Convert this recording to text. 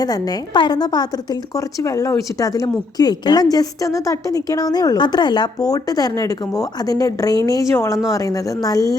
തന്നെ പരന്ന പാത്രത്തിൽ കുറച്ച് വെള്ളം ഒഴിച്ചിട്ട് അതിൽ മുക്കി വെക്കുക. വെള്ളം ജസ്റ്റ് ഒന്ന് തട്ടി നിൽക്കണമെന്നേ ഉള്ളൂ. മാത്രമല്ല പോട്ട് തിരഞ്ഞെടുക്കുമ്പോൾ അതിന്റെ ഡ്രെയിനേജ് ഹോളെന്ന് പറയുന്നത് നല്ല